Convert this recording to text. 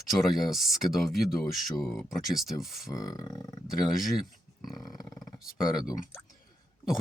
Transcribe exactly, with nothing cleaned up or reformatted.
Вчора я скидав відео, що прочистив е, дренажі е, спереду. Ну,